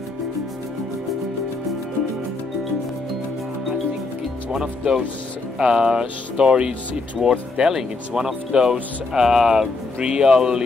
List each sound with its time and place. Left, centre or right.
4.5 s speech: centre
9.9 s speech: right